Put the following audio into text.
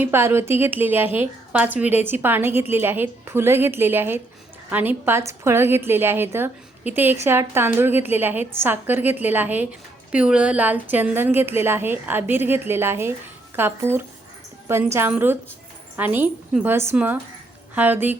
मी पार्वती घेतलेली आहे, 5 विड्याची पानं घेतलेली आहेत, फुलं घेतलेली आहेत आणि 5 फळं घेतलेली आहेत. इथे 108 तांदूळ घेतलेले आहेत, साखर घेतलेला आहे, पिवळं लाल चंदन घेतलेलं आहे, आबीर घेतलेला आहे, कापूर, पंचामृत आणि भस्म, हळदी.